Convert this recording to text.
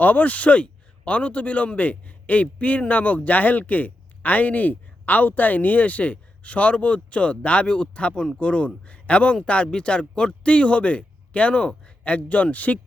অবশ্যই অনতিবিলম্বে এই পীর নামক জাহেলকে আইনি আওতায় নিয়ে এসে সর্বোচ্চ দাবি উত্থাপন করুন এবং তার বিচার করতেই হবে। কেন? একজন